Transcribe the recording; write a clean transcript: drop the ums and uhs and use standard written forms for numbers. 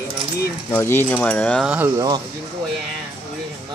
Nồi zin. Nồi zin nhưng mà nó hư đúng không? Nồi zin của EA, zin thằng.